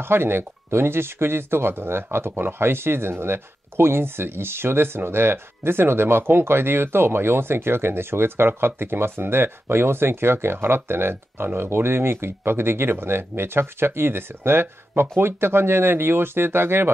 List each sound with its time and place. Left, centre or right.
0.0 s speech: right